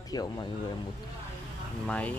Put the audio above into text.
Thiệu mọi người một máy.